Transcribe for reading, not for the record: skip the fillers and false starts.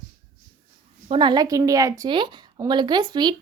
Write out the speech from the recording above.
இப்போ நல்லா கிண்டியாச்சு. உங்களுக்கு ஸ்வீட்.